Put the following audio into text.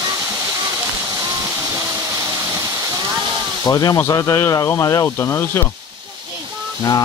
Podríamos haber traído la goma de auto, ¿no, Lucio? Sí. No.